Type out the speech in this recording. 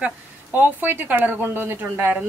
Off white colour കൊണ്ടുവന്നിട്ടുണ്ടായിരുന്നു.